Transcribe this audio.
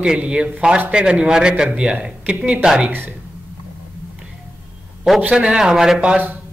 के लिए फास्टैग अनिवार्य कर दिया है, कितनी तारीख से? ऑप्शन है हमारे पास।